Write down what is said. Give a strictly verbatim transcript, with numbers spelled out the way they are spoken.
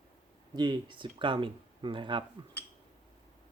ยี่สิบเก้า มิลนะครับ